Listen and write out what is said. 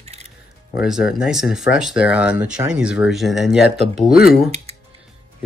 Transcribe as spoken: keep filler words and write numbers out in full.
Whereas they're nice and fresh there on the Chinese version, and yet the blue